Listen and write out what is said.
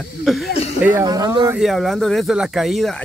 Y hablando de eso, las caídas.